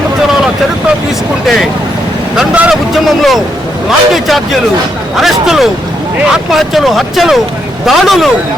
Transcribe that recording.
సంవత్సరాల చరిత్ర తీసుకుంటే దండార ఉద్యమంలో లాఠీ చార్జీలు, అరెస్టులు, ఆత్మహత్యలు, హత్యలు, దాడులు.